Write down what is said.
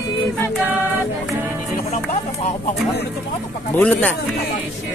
Bunot na.